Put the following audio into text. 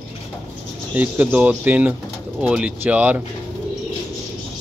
اک، دو، تن، تے اوہ والی چار۔